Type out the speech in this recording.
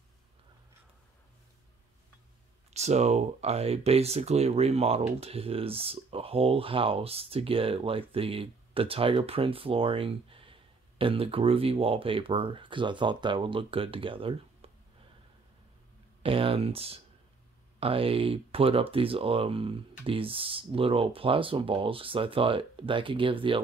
So I basically remodeled his whole house to get like the tiger print flooring and the groovy wallpaper, because I thought that would look good together. And I put up these little plasma balls because I thought that could give the